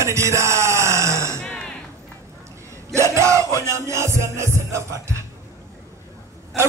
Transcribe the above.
Ne din daa. Yɛda Onyame ase ɛnnɛ sɛ nnɛ fata.